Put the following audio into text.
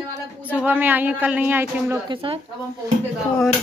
सुबह में आई है, कल नहीं आई थी हम लोग के साथ। और।